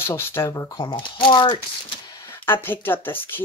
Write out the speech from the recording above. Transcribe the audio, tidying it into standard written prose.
Stober Caramel Heart. I picked up this cute